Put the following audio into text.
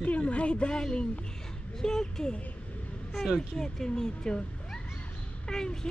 My darling. Happy. I'm So cute. Happy, me too. I'm.